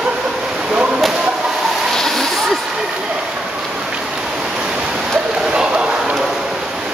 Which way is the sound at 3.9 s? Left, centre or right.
Centre.